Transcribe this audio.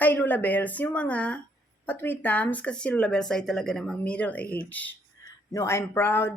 Kay Lola Bells yung mga patwitams kasi si Lola Bells ay talaga namang middle age. No, I'm proud.